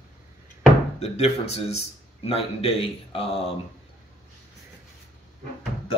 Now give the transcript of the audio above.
The difference is night and day. The